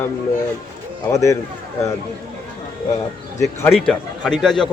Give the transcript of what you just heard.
আমাদের যে খাড়িটা যখন।